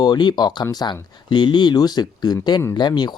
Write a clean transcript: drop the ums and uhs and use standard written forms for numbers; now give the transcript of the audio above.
รีบออกคำสั่ง ลิลี่รู้สึกตื่นเต้นและมี